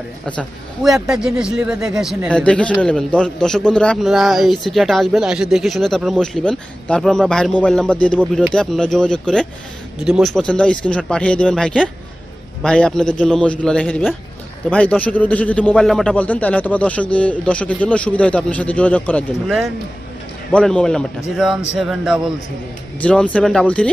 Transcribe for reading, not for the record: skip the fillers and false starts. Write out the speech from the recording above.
আচ্ছা, ও একটা জিনিস নিবে, দেখে শুনে। হ্যাঁ, দেখে শুনে নেবেন। দর্শক বন্ধুরা, আপনারা এই সিটি হাটে আসবেন, এসে দেখে শুনে তারপর মোষ নেবেন। তারপর আমরা ভাইয়ের মোবাইল নাম্বার দিয়ে দেবো ভিডিওতে, আপনারা যোগাযোগ করে যদি মোষ পছন্দ হয় স্ক্রিনশট পাঠিয়ে দেবেন ভাইকে, ভাই আপনাদের জন্য মোষগুলো রেখে দিবে। তো ভাই, দর্শকের উদ্দেশ্যে যদি মোবাইল নাম্বারটা বলতেন তাহলে হয়তো বা দর্শকের জন্য সুবিধা হতো আপনার সাথে যোগাযোগ করার জন্য। বলেন মোবাইল নাম্বারটা। 01733 01733।